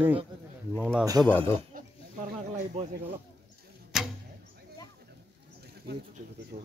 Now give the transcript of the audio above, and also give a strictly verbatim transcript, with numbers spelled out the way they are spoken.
लौला जस्तो भयो त। कर्माको लागि बसेको ल।